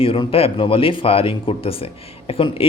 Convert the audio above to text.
নিউরনটা abnormally firing করতেছে। এখন এই